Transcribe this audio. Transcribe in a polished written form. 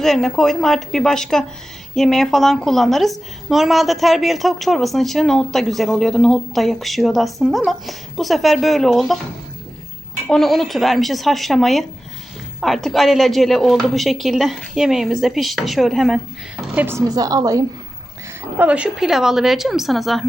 Üzerine koydum. Artık bir başka yemeğe falan kullanırız. Normalde terbiyeli tavuk çorbasının içine nohut da güzel oluyordu. Nohut da yakışıyordu aslında ama bu sefer böyle oldu. Onu unutuvermişiz haşlamayı. Artık alelacele oldu bu şekilde. Yemeğimiz de pişti. Şöyle hemen tepsimize alayım. Baba, şu pilav alıvereceğim sana zahmet.